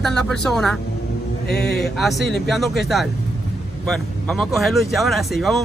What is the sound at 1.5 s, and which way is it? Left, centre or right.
Speech, left.